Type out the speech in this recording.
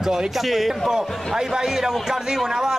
Y campo tiempo, ahí va a ir a buscar Diego Navarro.